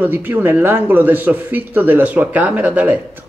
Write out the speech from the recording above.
Di più nell'angolo del soffitto della sua camera da letto.